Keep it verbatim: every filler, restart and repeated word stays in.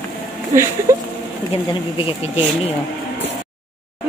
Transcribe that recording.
Ang ganda na bibigay kay Jenny, oh.